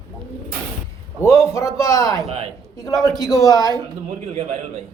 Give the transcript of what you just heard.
ও ফরহাদ ভাই, ভাই। এগুলো আবার কি গো ভাই? আমি তো মুরগি লাগে ভাইরাল ভাই।